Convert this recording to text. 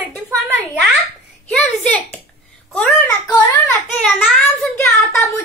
Waiting for my rap? Here is it. Corona, Corona, तेरा नाम सुन के आता।